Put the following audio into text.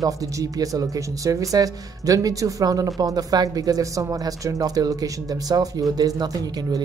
Off the GPS or location services. Don't be too frowned upon the fact, because if someone has turned off their location themselves, there's nothing you can really